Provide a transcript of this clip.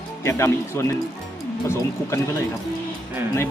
แกบดำอีกส่วนหนึ่ง ผสมคลุกกันไปเลยครับ ใน